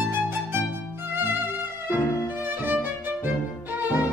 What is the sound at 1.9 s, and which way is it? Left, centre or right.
Violin, left.